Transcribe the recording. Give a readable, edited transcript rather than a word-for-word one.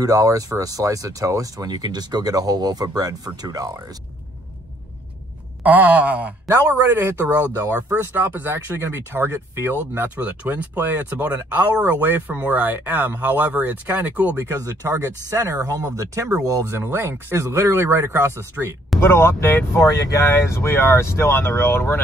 $2 for a slice of toast when you can just go get a whole loaf of bread for $2. Now we're ready to hit the road though. Our first stop is actually going to be Target Field, and that's where the Twins play. It's about an hour away from where I am. However, it's kind of cool because the Target Center, home of the Timberwolves and Lynx, is literally right across the street. Little update for you guys. We are still on the road. We're in a